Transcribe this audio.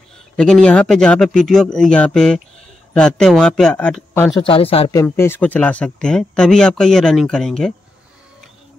लेकिन यहाँ पे जहाँ पे PTO यहाँ पे रहते हैं वहाँ पे 540 RPM पे इसको चला सकते हैं, तभी आपका ये रनिंग करेंगे।